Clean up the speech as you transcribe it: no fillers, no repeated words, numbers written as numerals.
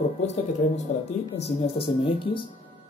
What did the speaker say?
Propuesta que traemos para ti en Cineastas MX.